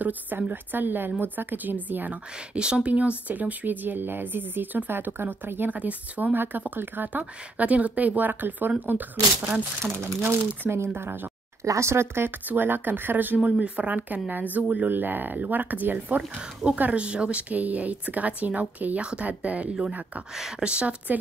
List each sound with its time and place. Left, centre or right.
0.0 s speech: right
2.5 s speech: right
5.8 s speech: right
6.3 s speech: right
10.0 s speech: right
11.6 s speech: right
12.4 s speech: right
13.4 s speech: right
14.9 s speech: right
16.9 s speech: right